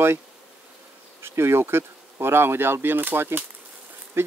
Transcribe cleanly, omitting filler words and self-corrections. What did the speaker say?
Știu eu cât, o ramă de albină poate.